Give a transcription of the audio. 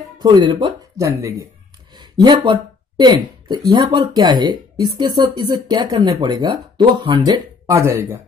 थोड़ी देर पर जान लेंगे। यहाँ पर 10, तो यहाँ पर क्या है, इसके साथ इसे क्या करना पड़ेगा तो 100 आ जाएगा।